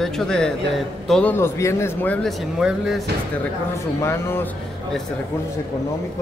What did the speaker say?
Hecho de todos los bienes muebles, inmuebles, recursos humanos, recursos económicos.